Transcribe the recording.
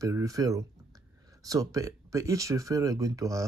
Per referral. So per each referral, you're going to